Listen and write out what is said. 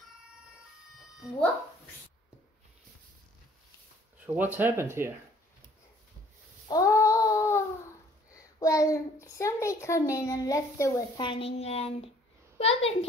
Whoops. So what's happened here? Oh, well, somebody come in and left the whip hanging and Robin.